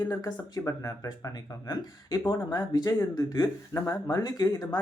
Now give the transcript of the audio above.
கீழ இருக்க சப்ஸ்கிரைப் பட்டனை பிரஸ் பண்ணிக்கோங்க. இப்போ நம்ம விஜய் இருந்துட்டு நம்ம மல்லிக்கு இந்த மாதிரி.